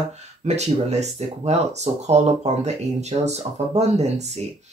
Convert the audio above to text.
Materialistic wealth. So call upon the angels of abundance.